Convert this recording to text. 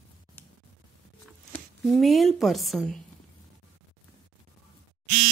Male person.